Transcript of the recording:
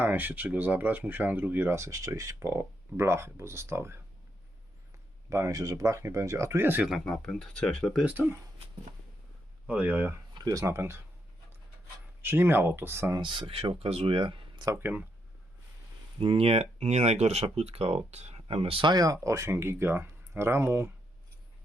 Bałem się, czy go zabrać. Musiałem drugi raz jeszcze iść po blachy, bo zostały. Bałem się, że blach nie będzie. A tu jest jednak napęd. Co, ja ślepy jestem? Ale jaja. Tu jest napęd. Czyli miało to sens, jak się okazuje. Całkiem nie najgorsza płytka od MSI-a. 8 GB RAMu.